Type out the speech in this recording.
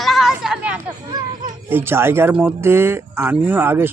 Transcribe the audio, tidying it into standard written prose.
এই জায়গার মধ্যে আমিও আগে।